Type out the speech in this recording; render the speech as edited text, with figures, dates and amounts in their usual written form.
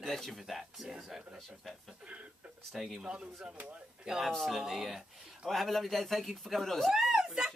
Bless you for that. Yeah. Bless you for that, for staying in with us. Yeah, absolutely, yeah. All right, have a lovely day. Thank you for coming on.